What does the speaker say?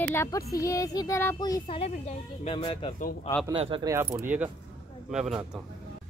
Leopards ये इसी तरह आपको ये सारे मिल जाएंगे। मैं करता हूँ, आप ना ऐसा करें, आप बोलिएगा, मैं बनाता हूँ।